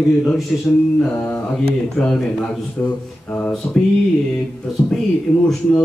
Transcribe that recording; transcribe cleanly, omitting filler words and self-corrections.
Love station अघि ट्रेलरमा हेर्नु भएको जस्तो सबै सबै इमोसनल।